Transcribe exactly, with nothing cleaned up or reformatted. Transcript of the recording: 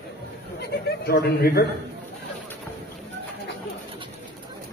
Jordan River.